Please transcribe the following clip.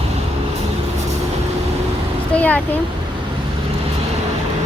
Стояти.